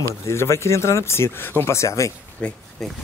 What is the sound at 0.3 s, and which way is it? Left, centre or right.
Speech, left.